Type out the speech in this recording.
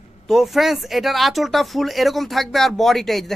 তো ফ্রেন্ডস, এটার আঁচলটা ফুল এরকম থাকবে আর বডিটা এই।